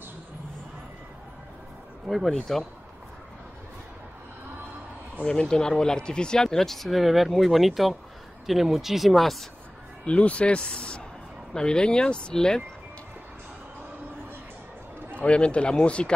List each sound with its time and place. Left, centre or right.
2.0 s speech: centre
5.2 s speech: centre
10.0 s speech: left
15.1 s speech: left